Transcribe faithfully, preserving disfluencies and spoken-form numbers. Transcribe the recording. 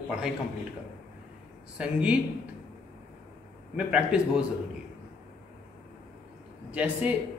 पढ़ाई कंप्लीट करो। संगीत में प्रैक्टिस बहुत ज़रूरी है। जैसे।